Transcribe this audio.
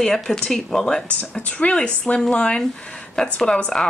A petite wallet. It's really slimline. That's what I was